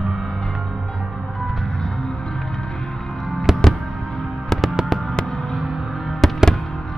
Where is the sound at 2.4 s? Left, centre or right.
Centre.